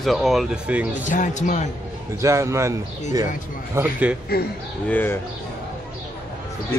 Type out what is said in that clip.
These are all the things. The giant man. The giant man. The giant man. Okay. Yeah. So